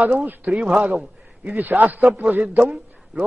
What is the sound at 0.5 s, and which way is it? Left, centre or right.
A man's voice, right.